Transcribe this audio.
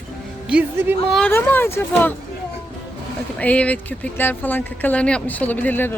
Gizli bir mağara mı acaba? Bakın, evet, köpekler falan kakalarını yapmış olabilirler.